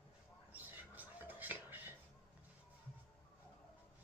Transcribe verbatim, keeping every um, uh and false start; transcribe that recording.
Sürüyoruz arkadaşlar.